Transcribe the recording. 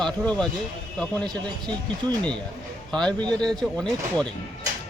18 বাজে, তখন এসে দেখছি কিছুই নেই আর। ফায়ার ব্রিগেড এসেছে অনেক পরে।